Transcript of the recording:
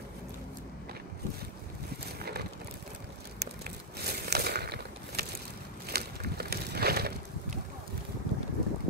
(no speech)